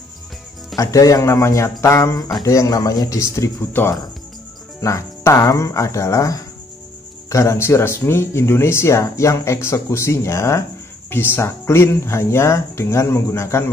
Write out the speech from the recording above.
Ada yang namanya TAM, ada yang namanya distributor. Nah, TAM adalah garansi resmi Indonesia yang eksekusinya bisa clean hanya dengan menggunakan.